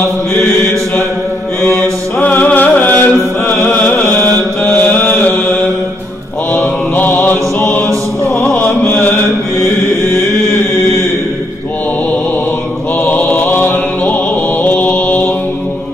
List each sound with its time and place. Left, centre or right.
0.0 s mantra: left
1.8 s music: left
4.2 s mantra: left
6.5 s music: left
13.0 s music: left
14.6 s mantra: left